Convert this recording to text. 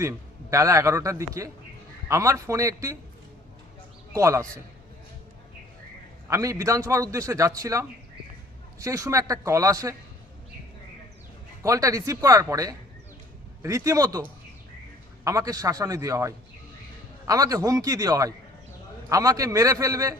দিন বেলা 11টার দিকে আমার ফোনে একটি কল আসে। আমি বিধানসভার উদ্দেশ্যে যাচ্ছিলাম, সেই সময় একটা কল আসে। কলটা রিসিভ করার পরে রীতিমতো আমাকে শাসানি দেওয়া হয়, আমাকে হুমকি দেওয়া হয়, আমাকে মেরে ফেলবে।